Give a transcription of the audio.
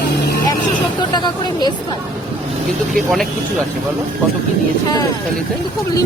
170 টাকা করে ভেজ থালি। কিন্তু অনেক কিছু আছে বলো, কত কি দিয়েছে ভেজ থালিতে? কিন্তু খুব।